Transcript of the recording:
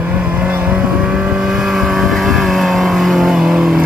(no speech)